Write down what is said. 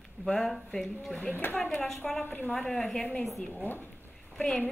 Vă felicit! Echipa de la școala primară Hermeziu, premiu.